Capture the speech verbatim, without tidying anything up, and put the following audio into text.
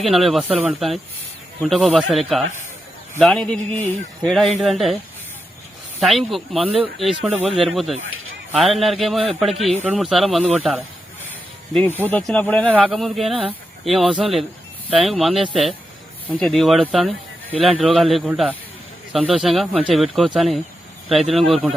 నలభై బస్తాలు పండుతాయి, గుంటకో బస్తా లెక్క. దానికి దీనికి తేడా ఏంటిదంటే టైంకు మందు వేసుకుంటే పోతే సరిపోతుంది. ఆర్ఎన్ఆర్కి ఏమో ఎప్పటికీ రెండు మూడు సార్లు మందు కొట్టాలి. దీనికి పూత వచ్చినప్పుడైనా కాకముందుకైనా ఏం అవసరం లేదు. టైంకు మందు వేస్తే మంచిగా దిగుబడి వస్తుంది. ఇలాంటి రోగాలు లేకుండా సంతోషంగా మంచిగా పెట్టుకోవచ్చు అని రైతులను కోరుకుంటారు.